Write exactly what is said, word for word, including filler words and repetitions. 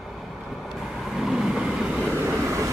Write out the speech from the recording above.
(no speech)